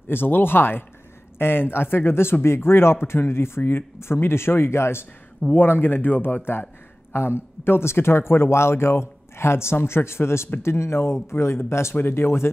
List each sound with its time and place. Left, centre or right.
0.1 s a man's voice: left
5.5 s a man's voice: left
11.9 s a man's voice: left